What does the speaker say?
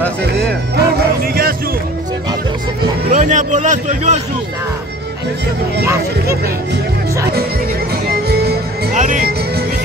Την υγειά σου. Χρόνια πολλά στο γιο σου. Γεια σου, Κύπη. Άρη.